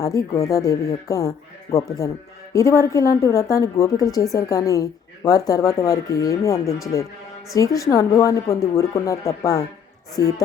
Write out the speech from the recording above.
అది గోదాదేవి యొక్క గొప్పతనం. ఇదివరకు ఇలాంటి వ్రతాన్ని గోపికలు చేశారు, కానీ వారి తర్వాత వారికి ఏమీ అందించలేదు. శ్రీకృష్ణ అనుభవాన్ని పొంది ఊరుకున్నారు తప్ప సీత.